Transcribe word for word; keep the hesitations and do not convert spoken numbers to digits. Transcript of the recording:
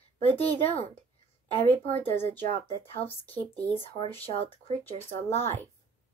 But they don't. Every part does a job that helps keep these hard-shelled creatures alive.